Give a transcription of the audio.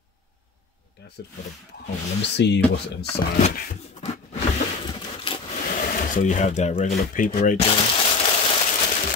That's it for the, oh, let me see what's inside. So you have that regular paper right there.